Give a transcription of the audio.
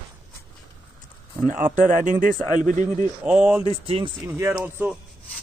And after adding this, I'll be doing all these things in here also.